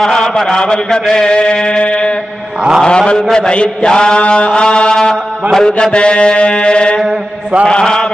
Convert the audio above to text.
परावल्गते। आवल्गत इत्यावल्गते। स्वाहा।